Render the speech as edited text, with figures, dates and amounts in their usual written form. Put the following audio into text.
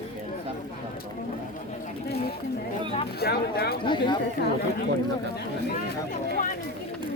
ทุกคนนะครับ